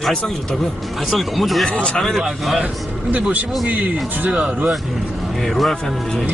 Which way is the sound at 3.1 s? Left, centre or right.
Right.